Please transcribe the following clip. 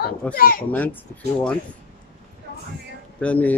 Can also comment if you want. Tell me.